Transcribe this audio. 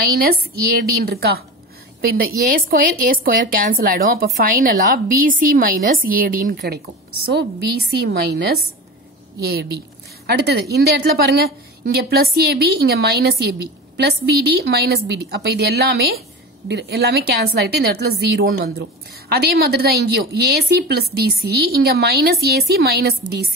Minus ஏடின்னு இருக்கா? இப்போ இந்த a square a square cancel ஆயிடும். அப்போ ஃபைனலா பிசி மைனஸ் ஏடின்னு கிடைக்கும். So PC minus ஏடி. அடுத்தது இந்த இடத்துல பாருங்க, இங்க பிளஸ் ஏபி, இங்க minus AB, plus BD minus BD. அப்ப இது எல்லாமே கேன்சல் ஆயிட்டு இந்த இடத்துல ஜீரோன்னு வந்துரும். அதே மாதிரி தான் இங்கேயும் AC plus DC, இங்க minus AC minus DC.